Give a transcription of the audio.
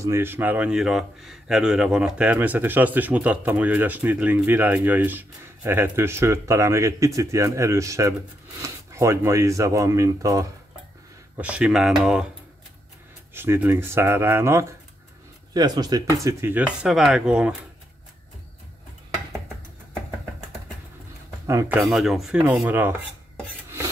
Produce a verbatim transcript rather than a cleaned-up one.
És már annyira előre van a természet, és azt is mutattam, hogy a snidling virágja is ehető, sőt, talán még egy picit ilyen erősebb hagyma íze van, mint a, a simán a snidling szárának. Úgyhogy ezt most egy picit így összevágom. Nem kell nagyon finomra.